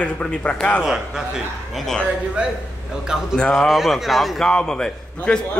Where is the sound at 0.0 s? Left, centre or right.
Centre.